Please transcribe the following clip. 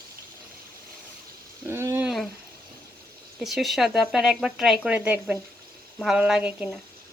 কি সুস্বাদু, আপনারা একবার ট্রাই করে দেখবেন ভালো লাগে কিনা।